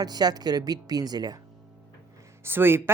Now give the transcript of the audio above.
Десятки робіт Пінзеля. Свої.